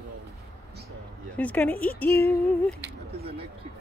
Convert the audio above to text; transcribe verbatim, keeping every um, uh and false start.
She's gonna eat you. That is electric.